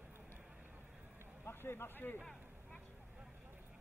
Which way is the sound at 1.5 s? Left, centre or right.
Left.